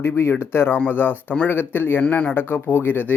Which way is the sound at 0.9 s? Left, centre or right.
Left.